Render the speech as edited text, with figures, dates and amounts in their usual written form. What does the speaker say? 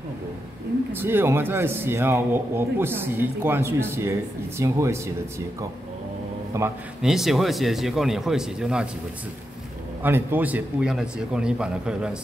其实我们在写啊，我不习惯去写已经会写的结构，好吗？你写会写的结构，你会写就那几个字，啊，你多写不一样的结构，你反而可以认识。